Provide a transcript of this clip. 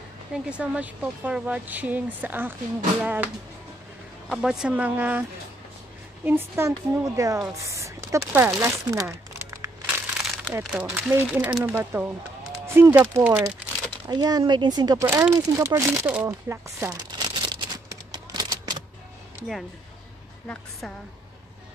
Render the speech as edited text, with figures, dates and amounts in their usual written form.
Thank you so much po for watching sa aking vlog about sa mga instant noodles. Ito pa, last na. Ito, made in ano ba to? Singapore. Ayan, made in Singapore. Ah, may Singapore dito, oh. Laksa. Yan. Laksa.